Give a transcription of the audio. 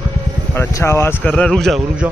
और अच्छा आवाज़ कर रहा है। रुक जाओ रुक जाओ।